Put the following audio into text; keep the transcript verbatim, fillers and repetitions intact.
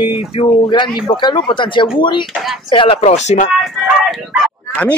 I più grandi in bocca al lupo, tanti auguri e alla prossima. Amici.